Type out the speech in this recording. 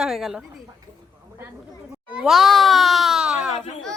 হয়ে গেল। ওয়াও।